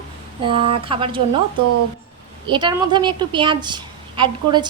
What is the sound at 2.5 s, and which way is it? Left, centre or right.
A woman's voice, centre.